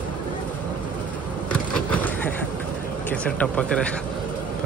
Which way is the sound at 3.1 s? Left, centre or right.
Centre.